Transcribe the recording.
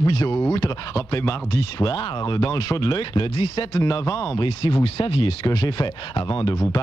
Vous autres, après mardi soir, dans le show de Luc, le 17 novembre. Et si vous saviez ce que j'ai fait avant de vous parler.